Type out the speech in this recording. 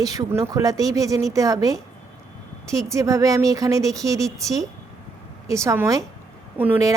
শুকনো খোলাতেই ভেজে নিতে হবে, ঠিক যেভাবে আমি এখানে দেখিয়ে দিচ্ছি। এ সময় উনুনের